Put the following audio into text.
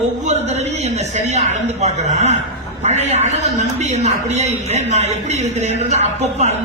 ஒவ்வொரு தடவையும் என்ன சரியா அளந்து பார்க்கறான். பழைய அளவை நம்பி என்ன அப்படியே இல்லை, நான் எப்படி இருக்கிறேன்றதை அப்பப்ப அளந்து.